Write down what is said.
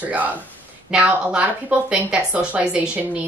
Dog. Now, a lot of people think that socialization